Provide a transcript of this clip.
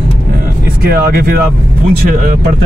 इसके आगे फिर आप पुंछ पड़ता।